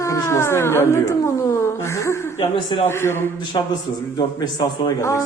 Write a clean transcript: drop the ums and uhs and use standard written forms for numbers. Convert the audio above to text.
Kırışmasını engelliyor. Anladım onu. Ya mesela atıyorum dışarıdasınız, bir 4-5 saat sonra geleceksiniz.